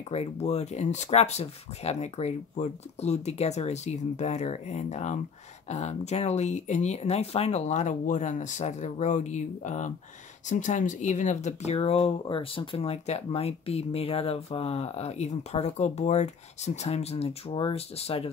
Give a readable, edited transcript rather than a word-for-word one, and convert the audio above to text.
Grade wood, and scraps of cabinet grade wood glued together is even better. And generally, and I find a lot of wood on the side of the road. You sometimes even of the bureau or something like that might be made out of even particle board. Sometimes in the drawers, the side of